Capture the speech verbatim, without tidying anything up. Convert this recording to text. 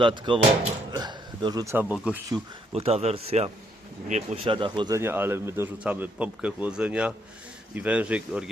Dodatkowo dorzucam, bo gościu, bo ta wersja nie posiada chłodzenia, ale my dorzucamy pompkę chłodzenia i wężyk.